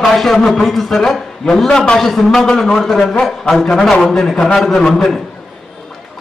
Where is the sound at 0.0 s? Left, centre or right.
Centre.